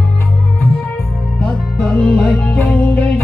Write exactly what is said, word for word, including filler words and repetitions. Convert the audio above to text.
തത്തമ്മയ്ക്കെന്റെ.